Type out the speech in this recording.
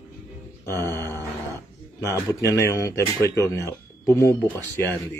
Naabot niya na yung temperature niya, bumubukas yan.